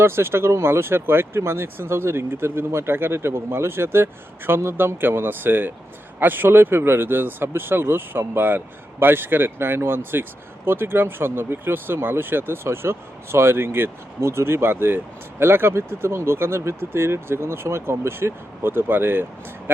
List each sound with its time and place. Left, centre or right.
0.0 s speech: right